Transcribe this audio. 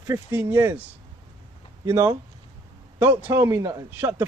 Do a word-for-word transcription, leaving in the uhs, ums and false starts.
fifteen years. You know? Don't tell me nothing. Shut the